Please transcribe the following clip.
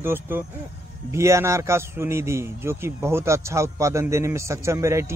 दोस्तों VNR का सुनिधि, जो कि बहुत अच्छा उत्पादन देने में सक्षम वैरायटी।